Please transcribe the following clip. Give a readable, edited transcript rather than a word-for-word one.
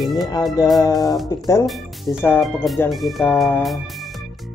Ini ada pigtail, sisa pekerjaan kita.